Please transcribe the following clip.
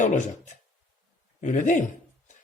Olacaktı. Öyle değil mi?